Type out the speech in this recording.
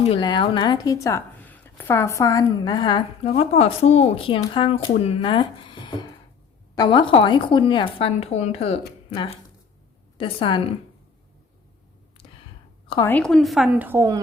อยู่แล้วนะ ที่จะ ฝ่าฟันนะคะ แล้วก็ต่อสู้เคียงข้างคุณนะ แต่ว่าขอให้คุณเนี่ยฟันธงเถอะนะ The Sun ขอให้คุณฟันธง